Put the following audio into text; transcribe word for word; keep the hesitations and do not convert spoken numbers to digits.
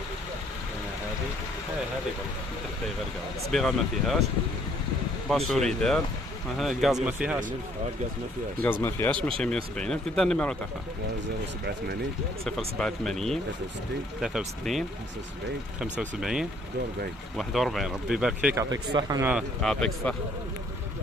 هذه هاي هذه برك تحت غير كاع صبيغه ما فيهاش، bâche وريدال، ها الغاز ما فيهاش. الغاز ما فيهاش. الغاز ما فيهاش، ماشي مية وسبعين الف. قدام ال numéro تاعها؟ صفر سبعة ثمانية. صفر سبعة ثمانية. ثلاثة وستين. ثلاثة وستين. خمسة وسبعين. خمسة وسبعين. واحد وأربعين. واحد وأربعين. ربي يبارك فيك، يعطيك الصحة، يعطيك الصحة.